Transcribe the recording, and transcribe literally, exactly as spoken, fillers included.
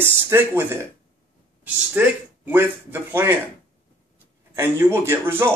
Stick with it. Stick with the plan, and you will get results.